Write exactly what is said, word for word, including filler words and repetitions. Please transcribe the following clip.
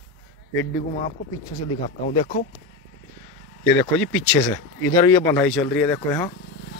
पेडी को मैं आपको पीछे से दिखाता हूँ, देखो ये देखो जी पीछे से इधर ये बंधाई चल रही है, देखो यहाँ।